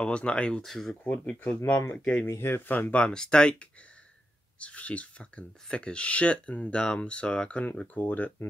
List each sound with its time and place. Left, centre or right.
0.0 s speech: left
0.7 s speech: centre
1.0 s speech: left
2.2 s speech: left
2.7 s speech: left
3.1 s speech: centre
4.6 s speech: left
7.8 s speech: left